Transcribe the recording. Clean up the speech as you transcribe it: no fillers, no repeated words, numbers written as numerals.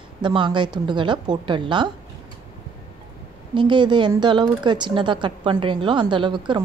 இந்த மாங்காய் துண்டுகளை போட்டுடலாம். நீங்கள் இது எந்த அளவுக்கு சின்னதாக கட் பண்ணுறீங்களோ அந்த அளவுக்கு ரொம்ப.